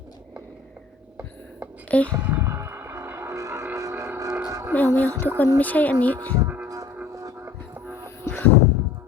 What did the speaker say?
เอ๊ะ ไม่เอาไม่เอาทุกคนไม่ใช่อันนี้